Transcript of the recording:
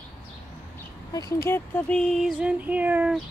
I can get the bees in here.